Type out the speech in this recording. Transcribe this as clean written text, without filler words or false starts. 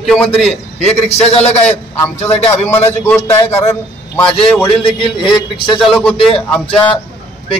मुख्यमंत्री हे एक रिक्षाचालक आहेत. आमच्यासाठी अभिमानाची गोष्ट आहे, कारण माझे वडील देखील हे एक रिक्षाचालक होते. आमच्या.